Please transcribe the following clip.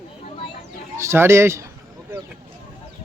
Start చేసి.